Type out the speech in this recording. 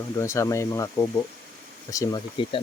Doon sa may mga kubo kasi makikita.